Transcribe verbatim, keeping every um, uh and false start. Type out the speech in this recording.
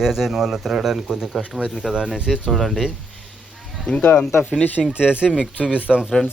Age అయిన వాళ్ళు తిరగడానికి కొంచెం కష్టమవుతుంది కదా అనేసి చూడండి. ఇంకా అంతా ఫినిషింగ్ చేసి మీకు చూపిస్తాం ఫ్రెండ్స్.